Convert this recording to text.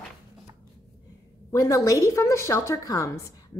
When the lady from the shelter comes,